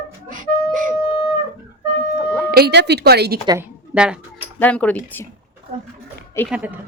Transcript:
এইটা ফিট কর এই দিকটায়। দাঁড়া দাঁড়া, আমি করে দিচ্ছি। এইখানটাতে।